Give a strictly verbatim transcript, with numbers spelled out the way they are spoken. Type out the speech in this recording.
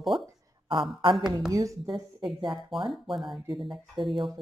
Book. Um, I'm gonna use this exact one when I do the next video for